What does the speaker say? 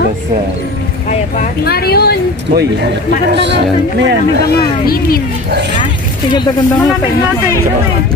Marion! Boy. Ayan. Init. Ganda-ganda nga sa inyo.